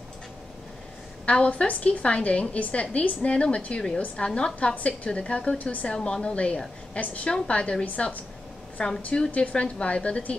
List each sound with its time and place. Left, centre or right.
1.2 s a woman's voice: left
5.6 s a woman's voice: left
5.9 s a woman's voice: centre
6.2 s a woman's voice: left
8.9 s a woman's voice: centre